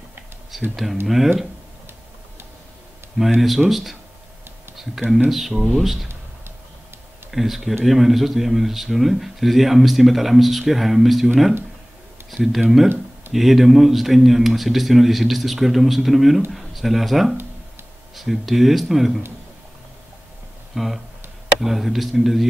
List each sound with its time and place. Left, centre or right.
0.5 s speech: centre
3.3 s speech: centre
5.3 s speech: centre
7.2 s speech: centre
12.3 s speech: centre
20.7 s speech: centre